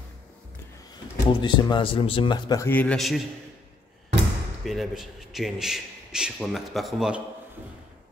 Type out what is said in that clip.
Burada isə mənzilimizin mətbəxi yerləşir. Belə bir geniş, işıqlı mətbəxi var.